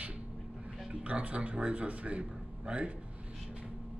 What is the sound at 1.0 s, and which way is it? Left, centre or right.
A man's voice, right.